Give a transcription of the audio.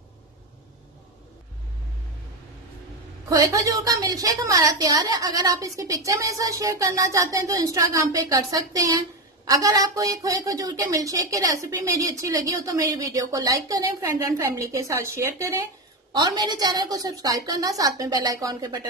खोए खजूर का मिल्कशेक हमारा तैयार है। अगर आप इसकी पिक्चर मेरे साथ शेयर करना चाहते हैं तो इंस्टाग्राम पे कर सकते हैं। अगर आपको ये खोए खजूर के मिल्कशेक की रेसिपी मेरी अच्छी लगी हो तो मेरी वीडियो को लाइक करें, friend and family के साथ शेयर करें और मेरे चैनल को सब्सक्राइब करना, साथ में बेल आइकॉन के बटन।